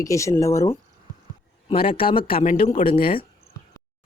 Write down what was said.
நோட்டிஃபிகேஷனில் வரும். மறக்காமல் கமெண்ட்டும் கொடுங்க.